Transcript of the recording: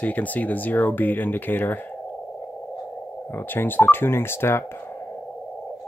So you can see the zero beat indicator. I'll change the tuning step.